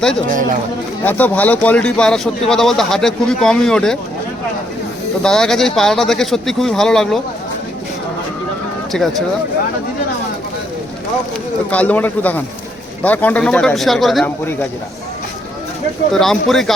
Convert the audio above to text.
তাই তো? এত ভালো কোয়ালিটি পায়রা সত্যি কথা বলতে হাটে খুবই কমই ওঠে। তো দাদার কাছে এই পায়রাটা দেখে সত্যি খুবই ভালো লাগলো। ঠিক আছে দাদা, তো কালদমাটা একটু দেখান দাদা, কন্ট্যাক্ট নম্বরটা একটু শেয়ার করে দিন। রামপুরি গাজরা। তো রামপুরি।